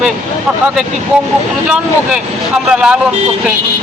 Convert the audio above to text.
অর্থাৎ একটি পঙ্গু প্রজন্মকে আমরা লালন করতে।